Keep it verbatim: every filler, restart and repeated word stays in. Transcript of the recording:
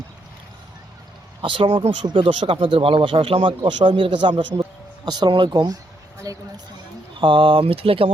আসসালামু আলাইকুম সুপ্রিয় দর্শক, আপনাদের ভালোবাসা আসলাম এক অসহায় মেয়ের কাছে আমরা শুনবো। আসসালামু আলাইকুম। ওয়ালাইকুম আসসালাম। আহ, মিথিলা কেমন?